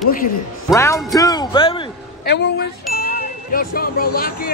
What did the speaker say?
Look at this. Round two, baby. And we're with Sean. Yo, Sean, bro, lock in.